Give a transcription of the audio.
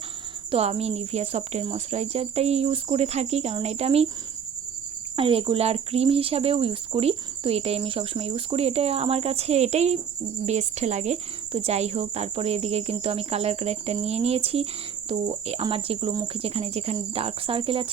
তো আমি নিভিয়া সফটের ময়শ্চারাইজারটাই ইউজ করে থাকি, কারণ এটা আমি রেগুলার ক্রিম হিসাবেও ইউজ করি। তো এটাই আমি সবসময় ইউজ করি, এটা আমার কাছে এটাই বেস্ট লাগে। তো যাই হোক, তারপরে এদিকে কিন্তু আমি কালার কারেক্টটা নিয়ে নিয়েছি। তো আমার যেগুলো মুখে যেখানে যেখানে ডার্ক সার্কেল আছে।